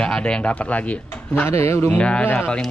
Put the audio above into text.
Nggak ada yang dapat lagi. Nggak ada ya, udah murah. Nggak ada, paling.